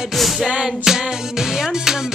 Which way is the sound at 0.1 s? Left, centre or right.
Centre.